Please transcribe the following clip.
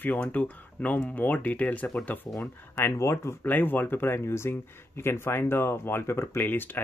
If you want to know more details about the phone and what live wallpaper I'm using, you can find the wallpaper playlist.